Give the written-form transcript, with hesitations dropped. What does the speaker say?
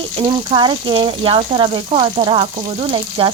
ನಿಮ್ಮ ಖಾರಕ್ಕೆ ಯಾವ ಥರ ಬೇಕೋ ಆ ಥರ ಹಾಕೋಬೋದು. ಲೈಕ್ ಜಾಸ್ತಿ.